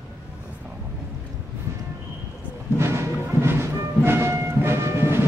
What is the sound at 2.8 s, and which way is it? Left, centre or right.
Music, right.